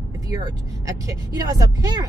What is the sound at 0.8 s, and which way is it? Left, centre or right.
Speech, centre.